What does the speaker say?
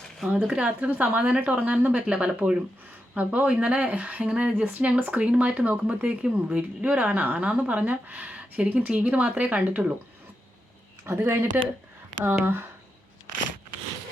അതൊക്കെ രാത്രി സമാധാനമായിട്ട് ഉറങ്ങാനൊന്നും പറ്റില്ല പലപ്പോഴും. അപ്പോൾ ഇന്നലെ ഇങ്ങനെ ജസ്റ്റ് ഞങ്ങൾ സ്ക്രീൻ മാറ്റി നോക്കുമ്പോഴത്തേക്കും വലിയൊരു ആന, ആന എന്ന് പറഞ്ഞാൽ ശരിക്കും TV-യിൽ മാത്രമേ കണ്ടിട്ടുള്ളൂ. അത് കഴിഞ്ഞിട്ട്.